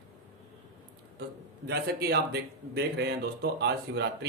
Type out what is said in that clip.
तो जैसे कि आप देख रहे हैं दोस्तों, आज शिवरात्रि।